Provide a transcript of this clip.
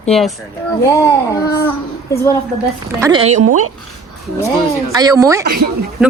Yes. Yes. He's one of the best players. Ano, ay umuwi? Yes. Ayaw umuwi? No.